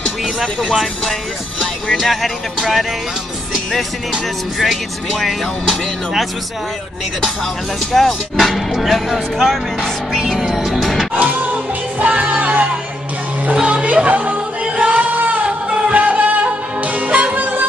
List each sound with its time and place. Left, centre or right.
0.2 s speech: centre
2.0 s speech: centre
5.2 s speech: centre
7.9 s speech: centre
10.4 s music: centre
11.1 s music: right
13.6 s speech: right
13.9 s singing: right
17.4 s music: right